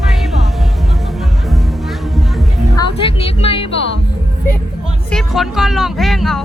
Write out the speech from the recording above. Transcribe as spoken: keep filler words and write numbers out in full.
ไม่บอก เอาเทคนิคไม่บอก ซีดขนก่อนร้องเพลงเอา